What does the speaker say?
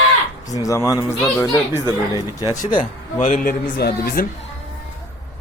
Bizim zamanımızda böyle, biz de böyleydik gerçi de. Varillerimiz vardı bizim.